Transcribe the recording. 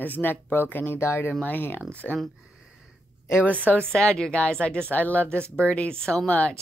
His neck broke and he died in my hands. And it was so sad, you guys. I love this birdie so much.